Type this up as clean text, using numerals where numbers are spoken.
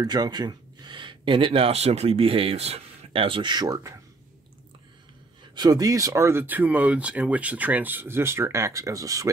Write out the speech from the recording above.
Junction, and it now simply behaves as a short. So these are the two modes in which the transistor acts as a switch.